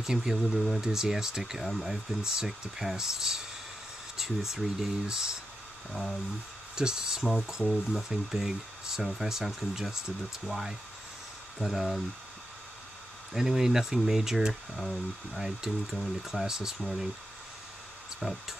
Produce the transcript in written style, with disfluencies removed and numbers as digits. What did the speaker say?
I can't be a little bit more enthusiastic. I've been sick the past 2 or 3 days. Just a small cold, nothing big. So if I sound congested, that's why. But anyway, nothing major. I didn't go into class this morning. It's about